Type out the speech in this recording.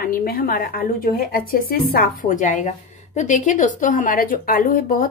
पानी में हमारा आलू जो है अच्छे से साफ हो जाएगा। तो देखिए दोस्तों, हमारा जो आलू है बहुत